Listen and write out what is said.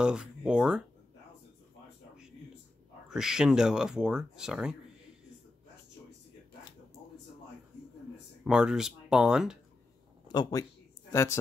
Of War. Crescendo of War, sorry. Martyr's Bond. Oh, wait, that's